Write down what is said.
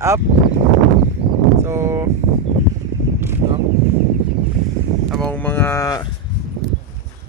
Up. So, no? Among mga.